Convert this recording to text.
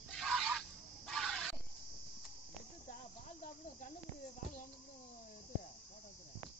பால் சாப்பிடும் கண்ணுக்குட்டி பால்.